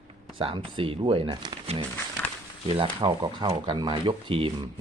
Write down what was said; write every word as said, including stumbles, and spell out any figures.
สาม สี่ ด้วยนะนี่ เวลาเข้าก็เข้ากันมายกทีม